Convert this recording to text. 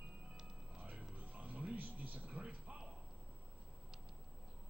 I will unleash this great power.